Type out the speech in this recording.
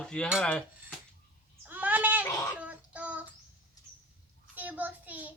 4 เท่าไหร่ มาแม่นโต 4 บวก 4